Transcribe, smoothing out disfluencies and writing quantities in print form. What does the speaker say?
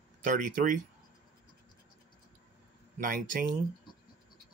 33, 19.